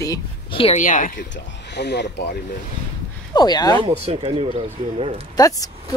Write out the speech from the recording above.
Here, yeah. I can tell. I'm not a body man. Oh, yeah. You almost think I knew what I was doing there. That's